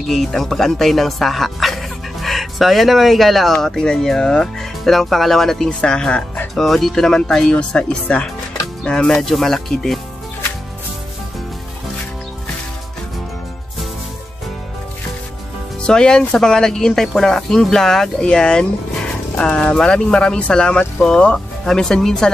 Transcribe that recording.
Gate, ang pag-antay ng saha. So ayan na mga higala, oh, tingnan nyo. Ito lang pangalawa nating saha. So dito naman tayo sa isa na medyo malaki din. So ayan, sa mga naghihintay po ng aking vlog, ayan, maraming maraming salamat po. Minsan-minsan.